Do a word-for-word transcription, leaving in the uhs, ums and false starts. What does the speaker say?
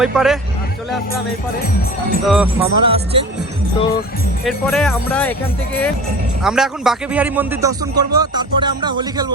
ওই পারে আর চলে আসলাম এই পারে। তো মামারা আসছে। তো এরপরে আমরা এখান থেকে আমরা এখন বাঁকে বিহারী মন্দির দর্শন করব, তারপরে আমরা হোলি খেলবো।